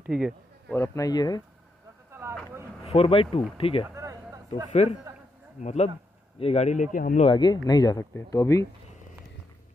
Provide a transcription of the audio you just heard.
ठीक है, और अपना ये है 4x2, ठीक है। तो फिर मतलब ये गाड़ी लेके हम लोग आगे नहीं जा सकते। तो अभी।